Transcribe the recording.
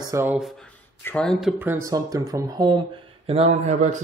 Myself trying to print something from home and I don't have access.